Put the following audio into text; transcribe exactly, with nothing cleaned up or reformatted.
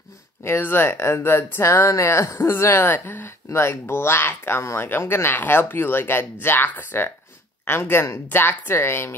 He was like, uh, the toenails are like, like black. I'm like, I'm gonna help you like a doctor. I'm gonna, Doctor Amy.